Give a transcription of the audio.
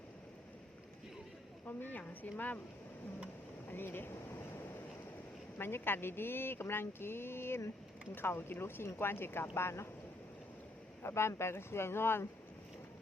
บ่มีหยังสิมา อันนี้เด้ บรรยากาศดีๆ กำลังกินข้าวกินลูกชิ้นก่อนสิกลับบ้านเนาะ กลับบ้านไปก็สิได้นอน